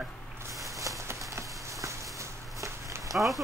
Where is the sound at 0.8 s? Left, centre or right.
Right.